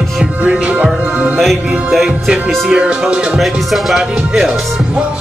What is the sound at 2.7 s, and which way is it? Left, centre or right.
Music, right.